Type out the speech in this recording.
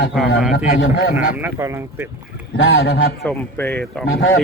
พามาที่สนามนครรังสิต ได้นะครับ ชมเปตอง มีเพิ่ม